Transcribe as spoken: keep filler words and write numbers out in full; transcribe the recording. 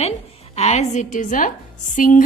As it is a single.